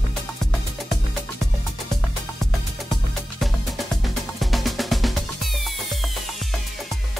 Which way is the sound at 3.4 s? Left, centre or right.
Centre.